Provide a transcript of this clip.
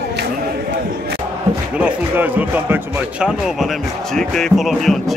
Good afternoon, guys. Welcome back to my channel. My name is GK. Follow me on